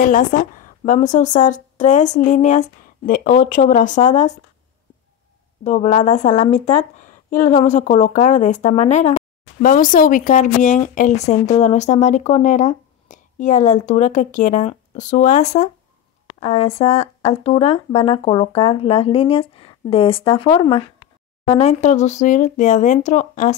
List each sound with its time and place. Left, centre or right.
0.0 s speech: left
5.6 s speech: left